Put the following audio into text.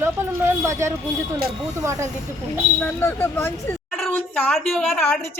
లోపల ఉన్న వాళ్ళని బజారు గుంజుతున్నారు, బూతు మాటలు తిట్టుకుంటా. నన్ను ఒక మంచి ఆర్డర్ ఉంది, ఆర్డీఓ గారు ఆర్డర్.